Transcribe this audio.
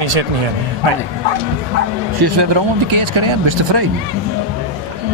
Zitten hier. Nee. Sjochst wer werom op dy keatskarriêre, bist tefreden?